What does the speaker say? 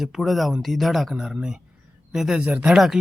पुढं जाऊन ती धडकणार नाही. नाही तर जर धडकली.